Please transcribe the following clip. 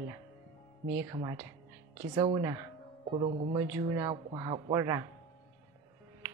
Me ya kamata? Ki zauna, ku rungumi juna, ku haƙura.